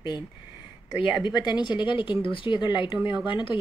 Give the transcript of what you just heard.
Pen. तो ये अभी पता नहीं चलेगा, लेकिन दूसरी अगर लाइटों में होगा ना तो।